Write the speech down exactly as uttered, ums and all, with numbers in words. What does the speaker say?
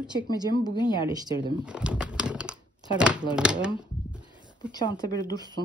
Çekmecemi bugün yerleştirdim. Taraklarım. Bu çanta böyle dursun.